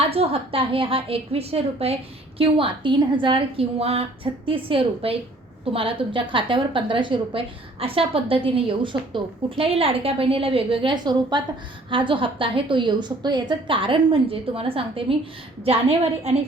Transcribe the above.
हा जो हप्ता आहे हा 2100 रुपये किंवा 3000 किंवा 3600 रुपये, तुम्हाला तुमच्या खात्यावर 1500 रुपये अशा पद्धतीने येऊ शकतो. कुठल्याही लाडक्या बहिणीला वेगवेगळ्या स्वरूपात हा जो हप्ता आहे तो येऊ शकतो. याचं कारण म्हणजे तुम्हाला सांगते मी, जानेवारी आणि